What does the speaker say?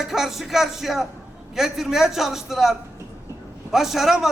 Karşı karşıya getirmeye çalıştılar. Başaramadılar.